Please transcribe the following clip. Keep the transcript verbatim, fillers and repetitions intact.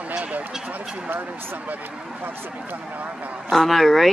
No, though, 'cause what if you murder somebody and the cops will be coming to our house? I know, right?